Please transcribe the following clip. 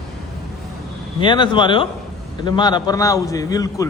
મેં નથી માર્યો, એટલે મારા પર ના આવવું જોઈએ બિલકુલ.